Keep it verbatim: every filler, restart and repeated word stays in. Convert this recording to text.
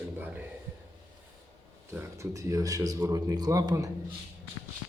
Так далі. Так, тут є ще зворотній клапан.